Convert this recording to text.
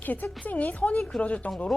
특징이 선이 그려질 정도로.